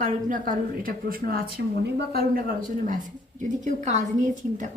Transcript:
কারুর না কারুর এটা প্রশ্ন আছে মনে, বা কারুর না কারোর জন্য মেসেজ। যদি কেউ কাজ নিয়ে চিন্তা।